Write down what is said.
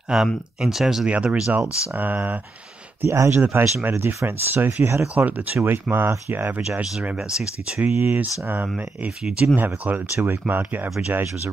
In terms of the other results, the age of the patient made a difference. So if you had a clot at the 2-week mark, your average age was around about 62 years. If you didn't have a clot at the 2-week mark, your average age was